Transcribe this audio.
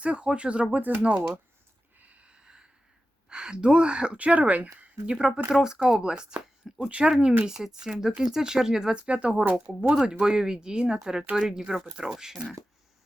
Це хочу зробити знову. До червень, Дніпропетровська область. У червні місяці, до кінця червня 25-го року, будуть бойові дії на території Дніпропетровщини.